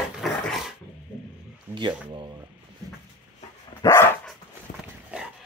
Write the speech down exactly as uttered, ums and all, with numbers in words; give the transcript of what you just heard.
Get 'em, Lola.